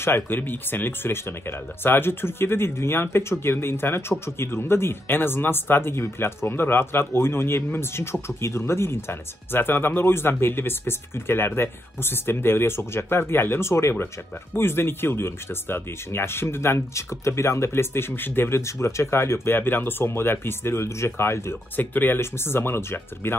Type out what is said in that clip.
Aşağı yukarı bir iki senelik süreç demek herhalde. Sadece Türkiye'de değil, dünyanın pek çok yerinde internet çok çok iyi durumda değil. En azından Stadia gibi platformda rahat rahat oyun oynayabilmemiz için çok çok iyi durumda değil internet. Zaten adamlar o yüzden belli ve spesifik ülkelerde bu sistemi devreye sokacaklar, diğerlerini sonraya bırakacaklar. Bu yüzden 2 yıl diyorum işte Stadia için. Yani şimdiden çıkıp da bir anda PlayStation 5'i devre dışı bırakacak hali yok veya bir anda son model PC'leri öldürecek hali de yok. Sektöre yerleşmesi zaman alacaktır. Bir